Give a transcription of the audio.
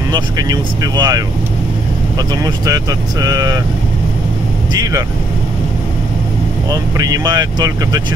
Немножко не успеваю, потому что этот дилер, он принимает только до